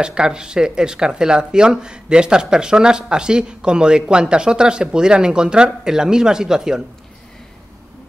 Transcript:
excarcelación de estas personas, así como de cuantas otras se pudieran encontrar en la misma situación.